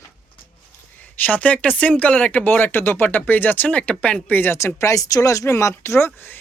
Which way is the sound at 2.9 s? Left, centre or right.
Left.